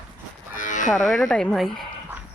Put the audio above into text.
കറവയുടെ ടൈമായി.